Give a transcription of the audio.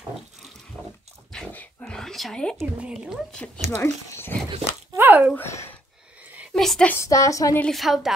Whoa! Missed the stairs, so I nearly fell down.